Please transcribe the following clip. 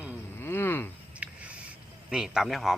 นี่ตามด้วยหอม